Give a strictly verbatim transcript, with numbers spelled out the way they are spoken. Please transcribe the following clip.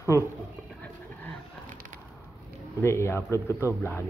Hindi, i-upload ko to, vlog.